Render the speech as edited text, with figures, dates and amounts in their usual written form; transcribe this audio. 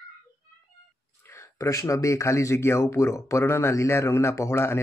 પ્રશ્ન 2, ખાલી જગ્યાઓ પૂરો. પર્ણના લીલા રંગના પહોળા અને